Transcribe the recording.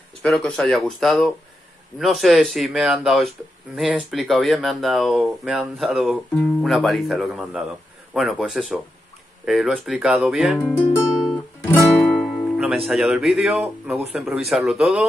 Espero que os haya gustado. No sé si me han dado, me he explicado bien, me han dado una paliza lo que me han dado. Bueno, pues eso. Lo he explicado bien. No me he ensayado el vídeo, me gusta improvisarlo todo.